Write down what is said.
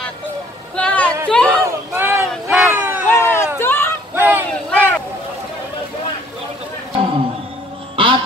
Baju menang. Baju menang.